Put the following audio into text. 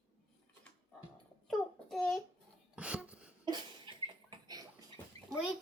토끼. 물.